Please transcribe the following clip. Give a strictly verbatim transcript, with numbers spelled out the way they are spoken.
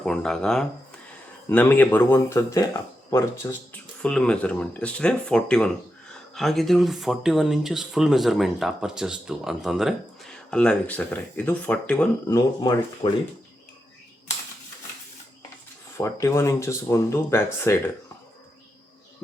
ಮಾಡಿಕೊಂಡಾಗ ನಮಗೆ ಬರುವಂಥದ್ದೇ upper chest full measurement. ಎಷ್ಟಿದೆ? Forty one. ಹಾಗಿದ್ರೆ ಇದು forty one inches full measurement upper chest ಅಂತಂದರೆ ಅಲ್ಲ ವೀಕ್ಷಕರೇ, ಇದು forty one note ಮಾಡಿಟ್ಕೊಳ್ಳಿ. Forty one inches ಬಂದು ಬ್ಯಾಕ್ ಸೈಡ್.